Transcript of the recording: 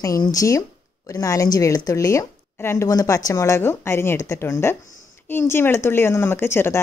ഇഞ്ചിയും ഒരു 4-5 വെളുത്തുള്ളിയും 2-3 പച്ചമുളകും അരിഞ്ഞെടുത്തിട്ടുണ്ട്. ഇഞ്ചിയും വെളുത്തുള്ളിയും ഒന്ന് നമുക്ക് ചെറുതായി.